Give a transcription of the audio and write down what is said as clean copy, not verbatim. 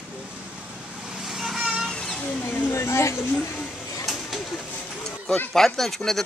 कोई पाइप नहीं छूने।